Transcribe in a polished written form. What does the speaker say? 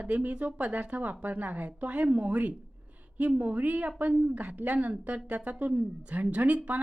मी जो पदार्थ वापरणार आहे तो आहे मोहरी. ही मोहरी आपण घातल्यानंतर त्याचा तो झणझणीतपणा.